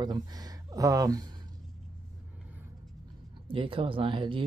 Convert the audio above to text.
Them because I had